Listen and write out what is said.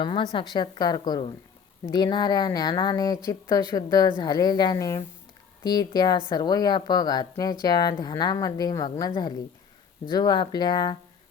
ब्रह्मसाक्षात्कार करून देणाऱ्या ज्ञानाने चित्त शुद्ध झालेल्याने ती त्या सर्वव्यापक आत्म्याच्या ध्यानामध्ये मग्न झाली, जो आपल्या.